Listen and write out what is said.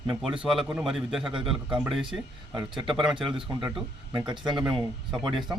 మేము పోలీసు వాళ్ళకు మరియు విద్యాశాఖ అధికారులకు కంప్లైంట్ చేసి చట్టపరమైన చర్యలు తీసుకుంటట్టు మేము ఖచ్చితంగా మేము సపోర్ట్ చేస్తాం.